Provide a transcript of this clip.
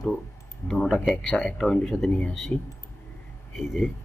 একটু দোনোটাকে একটা উইন্ডোর সাথে নিয়ে আসি। এই যে।